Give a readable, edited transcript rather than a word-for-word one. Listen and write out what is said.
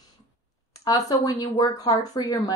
Also, when you work hard for your money,